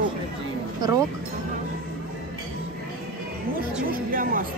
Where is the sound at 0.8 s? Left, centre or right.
Centre.